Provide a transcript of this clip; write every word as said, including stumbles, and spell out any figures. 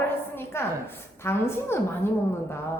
했으니까 네. 당신은 많이 먹는다.